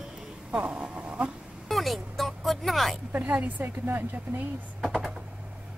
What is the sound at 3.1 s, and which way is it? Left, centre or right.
Speech, right.